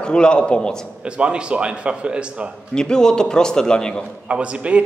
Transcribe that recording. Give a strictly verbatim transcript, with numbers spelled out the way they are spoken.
Króla o pomoc. Es war nicht so einfach für Esdra. Nie było to proste dla niego. Aber sie betete.